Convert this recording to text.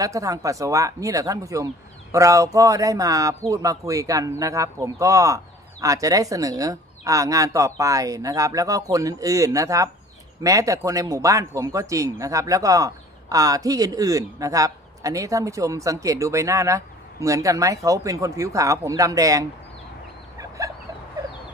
และก็ทางปัสสาวะนี่แหละท่านผู้ชมเราก็ได้มาพูดมาคุยกันนะครับ ผมก็อาจจะได้เสนองานต่อไปนะครับ แล้วก็คนอื่นๆนะครับ แม้แต่คนในหมู่บ้านผมก็จริงนะครับ แล้วก็ ที่อื่นๆนะครับ อันนี้ท่านผู้ชมสังเกตดูใบหน้านะ เหมือนกันไหมเขาเป็นคนผิวขาวผมดำแดง